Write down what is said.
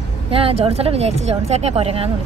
ഞാൻ ജോൺസേട്ടൻ വിചാരിച്ചു ജോൺസേട്ടനെ കൊരങ്ങാന്ന്.